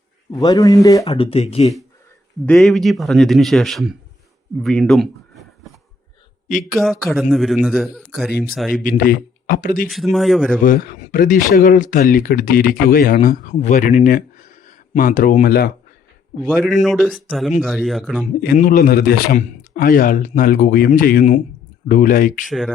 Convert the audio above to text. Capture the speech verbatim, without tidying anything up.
വരുണിന്റെ അടുത്തേക്ക് ദേവിജി പറഞ്ഞതിനു ശേഷം വീണ്ടും ഇക്ക കടന്നു വരുന്നത്. കരീം സാഹിബിന്റെ അപ്രതീക്ഷിതമായ വരവ് പ്രതീക്ഷകൾ തല്ലിക്കെടുത്തിയിരിക്കുകയാണ് വരുണിന്. മാത്രവുമല്ല, വരുണിനോട് സ്ഥലം കാലിയാക്കണം എന്നുള്ള നിർദ്ദേശം അയാൾ നൽകുകയും ചെയ്യുന്നു. Do like, share.